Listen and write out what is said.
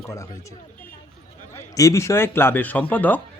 করা হয়েছে। এ বিষয়ে ক্লাবের সম্পাদক।